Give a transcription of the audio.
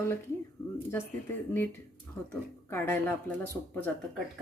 की जास्ती ते नीट होतं, काढायला आपल्याला सोपं जातं कट.